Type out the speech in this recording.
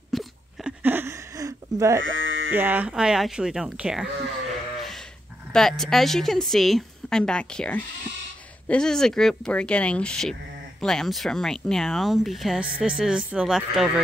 But yeah, I actually don't care. But as you can see, I'm back here. This is a group we're getting sheep lambs from right now because this is the leftover.